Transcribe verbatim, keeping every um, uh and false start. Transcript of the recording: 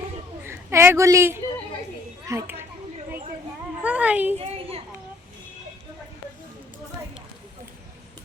ए गुली, हाय हाय.